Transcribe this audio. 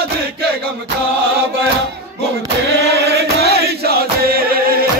के गम का बयां मुमकिन नहीं शाज़े।